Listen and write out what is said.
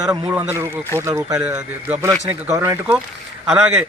300 కోట్ల రూపాయలు డబ్బులు వచ్చినాయి గవర్నమెంట్కు. అలాగే.